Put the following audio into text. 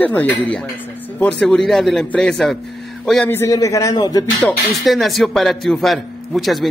No, yo diría. Puede ser, sí. Por seguridad de la empresa. Oiga, mi señor Bejarano, repito, usted nació para triunfar. Muchas bendiciones.